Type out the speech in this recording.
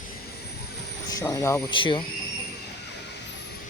Kuş hala uçuyor.